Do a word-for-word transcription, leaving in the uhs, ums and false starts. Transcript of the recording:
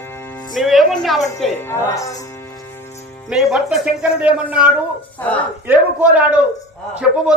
నీవేమన్నావంటే, నీ భర్త శంకరుడు ఏమన్నాడు, ఏమి కోరాడు చెప్పబో.